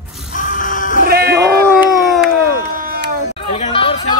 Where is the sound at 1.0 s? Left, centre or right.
Right.